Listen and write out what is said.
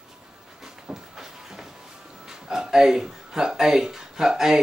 A, A, A.